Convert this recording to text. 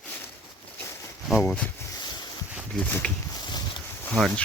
А от. Дивіться, який гарний.